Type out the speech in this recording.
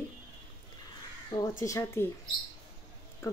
ও হচ্ছে সাথী।